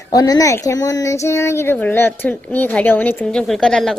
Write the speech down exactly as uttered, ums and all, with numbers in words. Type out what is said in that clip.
어느 날 계모는 신랑이를 불러 등이 가려우니 등 좀 긁어달라고.